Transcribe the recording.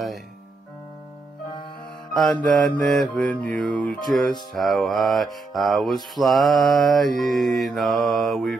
And I never knew just how high I was flying. Oh, we